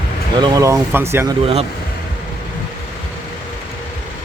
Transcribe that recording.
เดี๋ยวเรามาลองฟังเสียงกันดูนะครับ